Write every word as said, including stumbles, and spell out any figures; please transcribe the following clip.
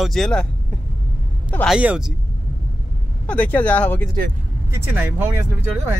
ଆଉଛି ହେଲା, ତା ଭାଇ ଆଉଛି। ହଁ, ଦେଖିବା ଯାହା ହବ। କିଛି ଟିକେ କିଛି ନାହିଁ, ଭଉଣୀ ଆସିଲେ ବି ଚଳିବ, ଭାଇ।